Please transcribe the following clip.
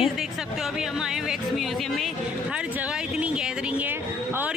देख सकते हो अभी हम आए वैक्स म्यूजियम में, हर जगह इतनी गैदरिंग है और।